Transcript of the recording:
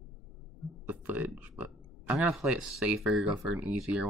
The fudge, but I'm gonna play it safer, go for an easier